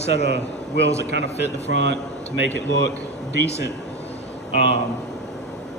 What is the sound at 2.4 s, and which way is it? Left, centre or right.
Speech, left.